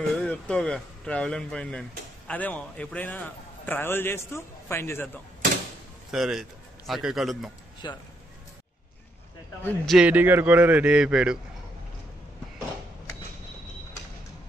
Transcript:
ఏదో చెప్తావుగా travel and find అని. అదేమో ఎప్పుడైనా ట్రావెల్ చేస్తూ ఫైండ్ చేసేద్దాం. సరే అయితే అక్కడ కలుద్దాం. షూర్. జేడీ గారు కూడా రెడీ అయిపోయాడు.